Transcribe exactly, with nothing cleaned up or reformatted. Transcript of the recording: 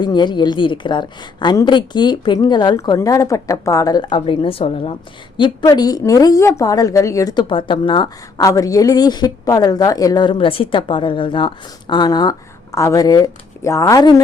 கவிஞர் எழுதியிருக்கிறார். அன்றைக்கு பெண்களால் கொண்டாடப்பட்ட பாடல் அப்படின்னு சொல்லலாம். இப்படி நிறைய பாடல்கள் எடுத்து பார்த்தோம்னா அவர் எழுதி ஹிட் பாடல் தான், எல்லாரும் ரசித்த பாடல்கள் தான். ஆனால் அவர் யாருன்னு.